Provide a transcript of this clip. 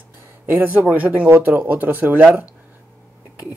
Es gracioso porque yo tengo otro celular.